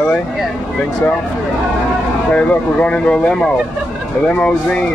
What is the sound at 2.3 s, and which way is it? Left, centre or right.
Speech, centre.